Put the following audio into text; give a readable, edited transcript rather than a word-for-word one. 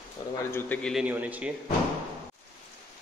और हमारे जूते गीले नहीं होने चाहिए।